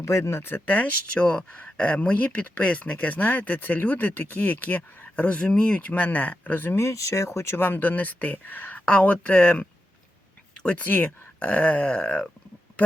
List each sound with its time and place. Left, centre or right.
0.0 s speech: left
0.7 s speech: left
6.7 s speech: left
10.8 s speech: left